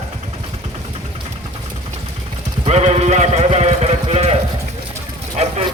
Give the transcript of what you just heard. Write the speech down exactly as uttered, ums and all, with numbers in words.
போதையில்லா சமுதாயம் படைத்திட அப்துல்.